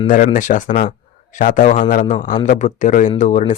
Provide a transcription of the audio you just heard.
12ನೇ ಶಾಸನ ಶಾತವಾಹನರನ್ನು ಆಂಧ್ರಭೃತ್ಯರು ಎಂದು.